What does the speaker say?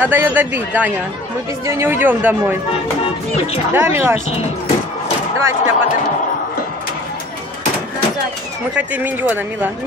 Надо ее добить, Даня. Мы без нее не уйдем домой. Да, Милаша? Давай тебя подниму. Мы хотим миньона, Мила.